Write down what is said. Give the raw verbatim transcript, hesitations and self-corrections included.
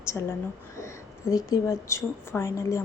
চালানো। তো দেখতেই পাচ্ছ, ফাইনালি।